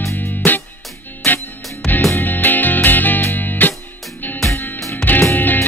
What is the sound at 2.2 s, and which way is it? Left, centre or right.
Music, left.